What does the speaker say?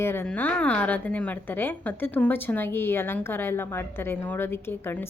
ಆರಾಧನೆ ಮಾಡ್ತಾರೆ. ಮತ್ತು ತುಂಬ ಚೆನ್ನಾಗಿ ಅಲಂಕಾರ ಎಲ್ಲ ಮಾಡ್ತಾರೆ, ನೋಡೋದಕ್ಕೆ ಕಣ್ಣು.